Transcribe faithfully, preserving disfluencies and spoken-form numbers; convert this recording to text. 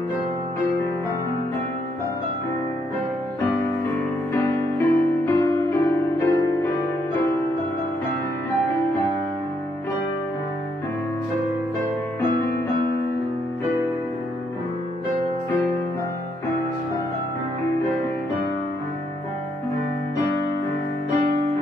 (no speech)